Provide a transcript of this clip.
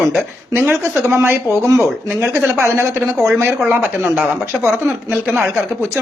നിങ്ങൾക്ക് സുഗമമായി പോകുമ്പോൾ നിങ്ങൾക്ക് ചിലപ്പോൾ അതിനകത്തിരുന്ന് കോൾമയർ കൊള്ളാൻ പറ്റുന്നുണ്ടാവാം. പക്ഷെ പുറത്ത് നിൽക്കുന്ന ആൾക്കാർക്ക് പുച്ഛം.